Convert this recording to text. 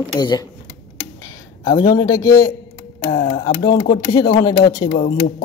এই যে আমি যখন এটাকে আপ ডাউন করতেছি তখন এটা হচ্ছে এভাবে মুভ।